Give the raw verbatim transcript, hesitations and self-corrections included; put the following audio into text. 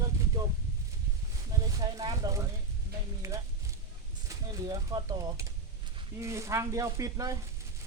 ก็คือจบ ไม่ได้ใช้น้ำดอกวันนี้ไม่มีแล้ว ไม่เหลือข้อต่อ มีทางเดียวปิดเลย